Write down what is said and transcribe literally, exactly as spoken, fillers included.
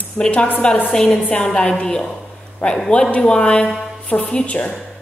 But it talks about a sane and sound ideal, right? What do I, for future,